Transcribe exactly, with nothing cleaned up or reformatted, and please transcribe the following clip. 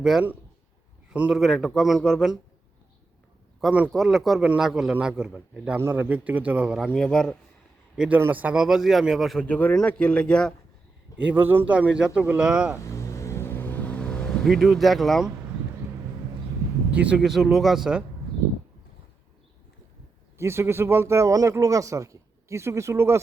দেখবেন, সুন্দর করে একটা কমেন্ট করবেন। কমেন্ট করলে করবেন, না করলে না করবেন, এটা আপনারা ব্যক্তিগত ব্যাপার। আমি আবার এই ধরনের চাপাবাজি আমি আবার সহ্য করি না। কে লেগিয়া এই পর্যন্ত আমি যতগুলা ভিডিও দেখলাম, কিছু কিছু লোক আছে, কিছু কিছু বলতে অনেক লোক আছে আর কি, কিছু কিছু লোক আছে।